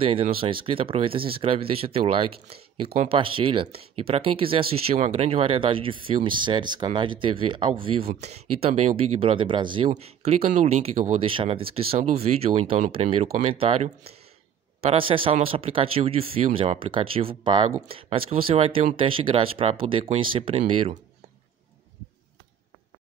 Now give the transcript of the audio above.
E ainda não são inscritos, aproveita, se inscreve, deixa teu like e compartilha. E para quem quiser assistir uma grande variedade de filmes, séries, canais de TV ao vivo e também o Big Brother Brasil, clica no link que eu vou deixar na descrição do vídeo ou então no primeiro comentário para acessar o nosso aplicativo de filmes. É um aplicativo pago, mas que você vai ter um teste grátis para poder conhecer primeiro.